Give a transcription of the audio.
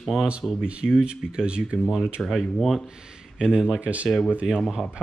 Response will be huge because you can monitor how you want. And then, like I said, with the Yamaha